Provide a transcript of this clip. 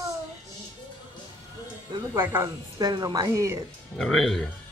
It looked like I was standing on my head. Really?